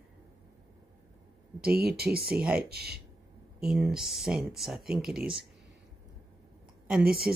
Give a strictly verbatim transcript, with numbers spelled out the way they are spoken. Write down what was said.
D U T C H Incense, I think it is. And this is